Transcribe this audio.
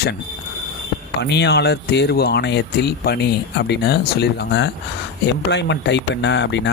பணியாளர் தேர்வு ஆணையத்தில் பணி அப்படின்னு சொல்லியிருக்காங்க. எம்ப்ளாய்மெண்ட் டைப் என்ன அப்படின்னா.